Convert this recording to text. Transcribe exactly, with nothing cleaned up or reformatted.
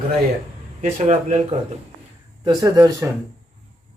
ग्राह्य हे सगळं आपल्याला कळतं. तसं दर्शन.